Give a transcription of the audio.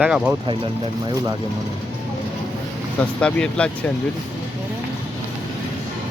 બટાકા ભાવ થાય લંડનમાં એવું લાગે મને. સસ્તા બી એટલા જ છે અંજુની.